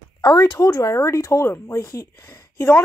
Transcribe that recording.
I already told you. I already told him. Like, he's on.